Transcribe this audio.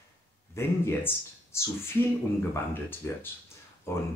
Wenn jetzt zu viel umgewandelt wird und